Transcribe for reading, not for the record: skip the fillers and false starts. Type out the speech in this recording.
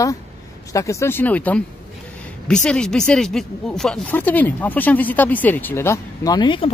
Și dacă stăm și ne uităm, biserici, biserici, biserici, foarte bine, am fost și am vizitat bisericile, da? Nu am nimic.